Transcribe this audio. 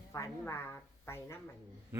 ฝันว่าไปนำมัน